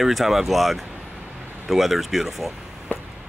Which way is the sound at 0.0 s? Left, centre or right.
Centre.